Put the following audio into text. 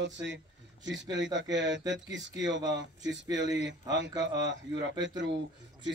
Přispěli také tetky z Kyjova, přispěli Hanka a Jura Petrů,